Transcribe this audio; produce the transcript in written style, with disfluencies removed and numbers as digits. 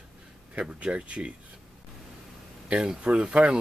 pepper jack cheese. And for the final